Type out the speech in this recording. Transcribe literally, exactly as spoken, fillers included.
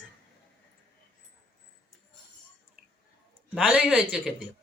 ভালোই হয়েছে খেতে।